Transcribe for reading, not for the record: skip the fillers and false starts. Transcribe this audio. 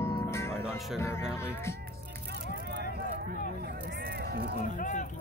I'm light on sugar, apparently. Mm-mm.